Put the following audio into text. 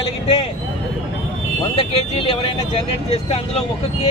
కలిగితే 100 కేజీలు ఎవరైనా జనరేట్ చేస్తే అందులో 1 కేజీ.